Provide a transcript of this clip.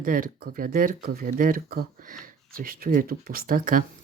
Wiaderko, wiaderko, wiaderko. Coś czuję tu pustaka.